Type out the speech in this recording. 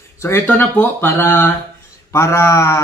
So ito na po para